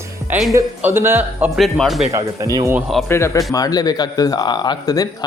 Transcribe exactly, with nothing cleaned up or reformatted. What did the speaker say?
And ಅದನ್ನು update ಮಾಡಬೇಕಾಗುತ್ತೆ. ನೀವು ಅಪ್ಡೇಟ್ ಅಪ್ಡೇಟ್ ಮಾಡಲೇಬೇಕಾಗ್ತದೆ ಆಗ್ತದೆ.